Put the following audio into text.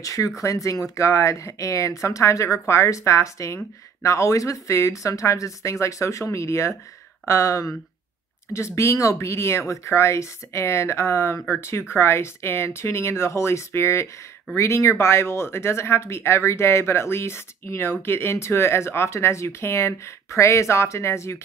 True cleansing with God. And sometimes it requires fasting, not always with food. Sometimes it's things like social media. Just being obedient with Christ and or to Christ, and tuning into the Holy Spirit, reading your Bible. It doesn't have to be every day, but at least, get into it as often as you can. Pray as often as you